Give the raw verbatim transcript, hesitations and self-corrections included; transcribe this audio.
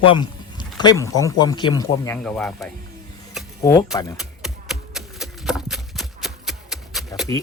ความเข้มของความเค็มความหยังก็ว่าไป โอ้ป่ะเนี่ย กะปิ